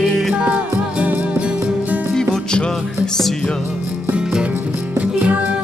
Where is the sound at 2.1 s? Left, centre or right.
Centre.